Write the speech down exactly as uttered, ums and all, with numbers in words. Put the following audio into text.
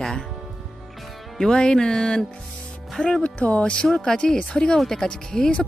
요 아이는 팔월부터 시월까지 서리가 올 때까지 계속.